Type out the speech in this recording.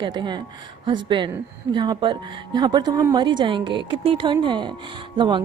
कहते हैं, हस्बैंड यहाँ पर तो हम मर ही जाएंगे, कितनी ठंड है। लवांग।